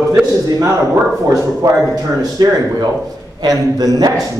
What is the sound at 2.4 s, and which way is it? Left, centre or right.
A man's voice, right.